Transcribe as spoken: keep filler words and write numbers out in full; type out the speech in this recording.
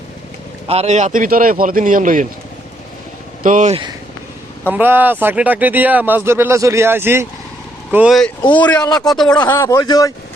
আর এই হাতের ভিতরে পলিথিন নিয়ে লইয়েন। তো আমরা চাকরি টাকরি দিয়া মাছ ধরবে চলিয়ে আইছি। কই ওরে আল্লাহ, কত বড় হাঁপ হয়েছে ওই।